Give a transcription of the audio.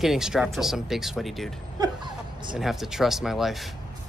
Getting strapped to some big sweaty dude and have to trust my life.